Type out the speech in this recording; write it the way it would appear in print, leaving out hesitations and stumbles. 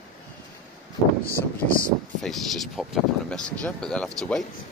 Somebody's face has just popped up on a messenger, but they'll have to wait.